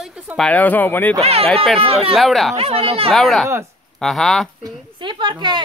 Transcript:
Para todos somos bonitos. Hay Laura, Laura. Ajá. Sí, porque.